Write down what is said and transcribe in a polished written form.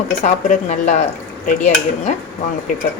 நமக்கு சாப்பிட்றதுக்கு நல்லா ரெடி ஆகிருங்க. வாங்க ப்ரிப்பேர்.